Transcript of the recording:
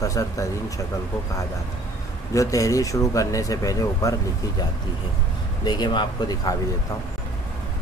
मुख्तसर तरीन शक्ल को कहा जाता है जो तहरीर शुरू करने से पहले ऊपर लिखी जाती है। देखिए मैं आपको दिखा भी देता हूँ।